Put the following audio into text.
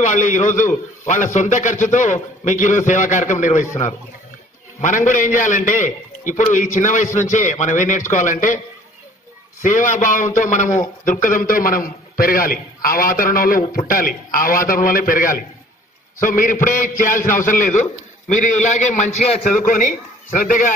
వాళ్ళు ఈరోజు వాళ్ళ సొంత ఖర్చుతో మీకు ఈరోజు సేవా కార్యక్రమం నిర్వహిస్తున్నారు. మనం కూడా ఏం చేయాలంటే ఇప్పుడు ఈ చిన్న వయసు నుంచే మనం ఏం నేర్చుకోవాలంటే సేవాభావంతో మనము దృక్పథంతో మనం పెరగాలి, ఆ వాతావరణంలో పుట్టాలి, ఆ వాతావరణంలోనే పెరగాలి. సో మీరు ఇప్పుడే చేయాల్సిన అవసరం లేదు, మీరు ఇలాగే మంచిగా చదువుకొని శ్రద్ధగా.